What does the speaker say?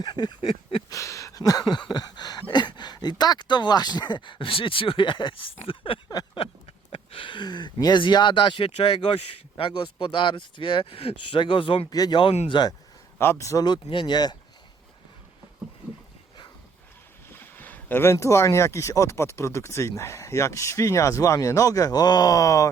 No. I tak to właśnie w życiu jest. Nie zjada się czegoś na gospodarstwie, z czego są pieniądze. Absolutnie nie. Ewentualnie jakiś odpad produkcyjny. Jak świnia złamie nogę, o,